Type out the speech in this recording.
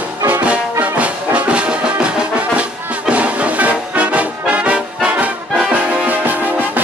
(no speech)